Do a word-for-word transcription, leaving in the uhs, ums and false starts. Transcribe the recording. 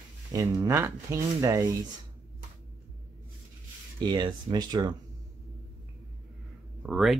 In nineteen days is Mister Reggie.